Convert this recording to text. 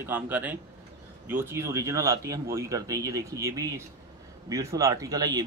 काम कर रहे हैं। जो चीज़ ओरिजिनल आती है हम वही करते हैं। ये देखिए, ये भी ब्यूटीफुल आर्टिकल है, ये।